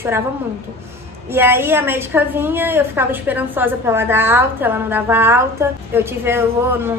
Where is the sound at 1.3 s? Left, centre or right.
Centre.